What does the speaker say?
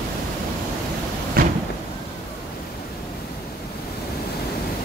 (no speech)